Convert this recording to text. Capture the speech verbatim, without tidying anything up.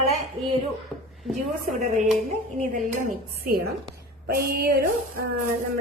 ഈ ഒരു ജ്യൂസ് ഇവിടെ റെഡി ആയിരുന്നു. ഇനി ഇതെല്ലാം മിക്സ് ചെയ്യണം. അപ്പൊ ഈ ഒരു നമ്മുടെ